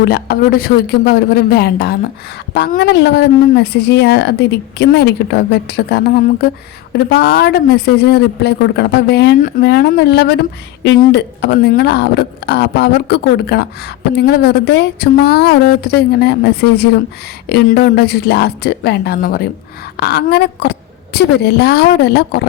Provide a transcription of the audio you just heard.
അവരോട് ചോദിക്കുമ്പോൾ അവർ പറയും വേണ്ടാന്ന്. അപ്പം അങ്ങനെയുള്ളവരൊന്നും മെസ്സേജ് ചെയ്യാതിരിക്കുന്നതായിരിക്കും കേട്ടോ ബെറ്റർ. കാരണം നമുക്ക് ഒരുപാട് മെസ്സേജിന് റിപ്ലൈ കൊടുക്കണം. അപ്പോൾ വേണമെന്നുള്ളവരും ഉണ്ട്. അപ്പം നിങ്ങൾ അവർക്ക് കൊടുക്കണം. അപ്പം നിങ്ങൾ വെറുതെ ചുമ്മാ ഓരോരുത്തർ ഇങ്ങനെ മെസ്സേജിലും ഉണ്ടോ ഉണ്ടോ വെച്ചിട്ട് ലാസ്റ്റ് വേണ്ടാന്ന് പറയും. അങ്ങനെ കുറച്ച് പേര്, എല്ലാവരും അല്ല,